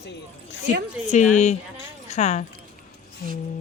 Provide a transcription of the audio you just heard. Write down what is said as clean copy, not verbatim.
14 ค่ะ โอ้